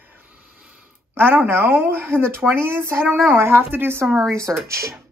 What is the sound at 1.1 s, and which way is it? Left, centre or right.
A woman's voice, right.